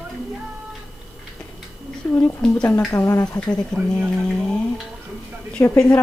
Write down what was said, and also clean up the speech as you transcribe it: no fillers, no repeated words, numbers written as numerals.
시몬이 공부 장난감을 하나 사줘야 되겠네. 저 옆에 있는 사람.